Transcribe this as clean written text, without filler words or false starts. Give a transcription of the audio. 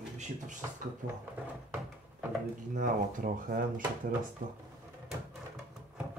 Mi się to wszystko powyginało trochę. Muszę teraz to.